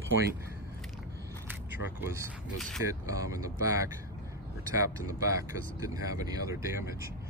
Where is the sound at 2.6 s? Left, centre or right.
Centre.